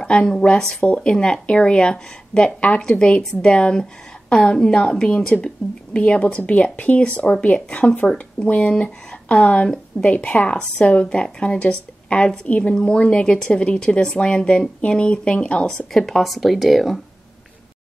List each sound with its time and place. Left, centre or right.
0.0 s speech: centre
15.9 s speech: centre